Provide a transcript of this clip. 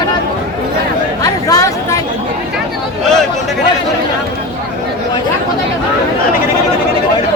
আরে যা আছে তাই।